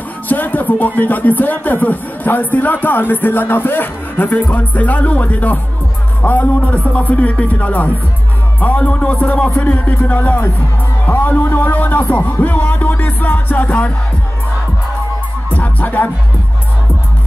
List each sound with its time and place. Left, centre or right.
0.3 s speech: left
15.5 s music: left